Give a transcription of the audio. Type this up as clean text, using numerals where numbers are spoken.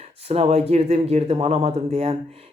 Sınava girdim girdim alamadım diyen.